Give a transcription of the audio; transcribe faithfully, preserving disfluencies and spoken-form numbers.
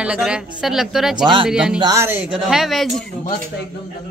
लग रहा है सर, लग तो रहा है चिकन बिरयानी है, वेज। मस्त एकदम।